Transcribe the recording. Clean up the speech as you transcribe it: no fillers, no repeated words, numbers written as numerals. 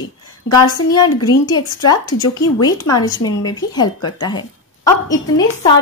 Garcinia and green tea extract जो कि weight management में भी हेल्प करता है। अब इतने सारे